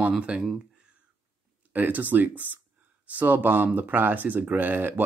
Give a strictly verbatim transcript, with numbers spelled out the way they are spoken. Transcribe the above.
One thing. And it just looks so bomb. The prices are great. What